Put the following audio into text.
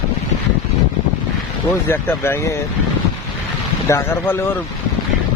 ওই যে একটা ব্যাঙের ডাকার ফলে ওর।